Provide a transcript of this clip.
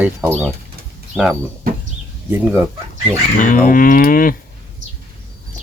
เท่าหน่อย น้ำเย็นก็ยกเอา